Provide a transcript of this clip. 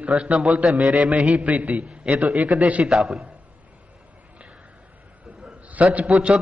कृष्ण बोलते मेरे में ही प्रीति, ये तो एकदेशिता हुई। सच पूछो।